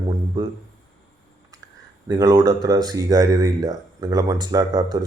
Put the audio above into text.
മുൻപ് നിങ്ങളോട് അത്ര സ്വീകാര്യതയില്ല, നിങ്ങളെ മനസ്സിലാക്കാത്തൊരു.